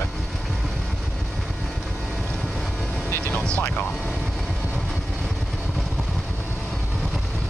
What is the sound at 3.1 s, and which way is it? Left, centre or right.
Music, left.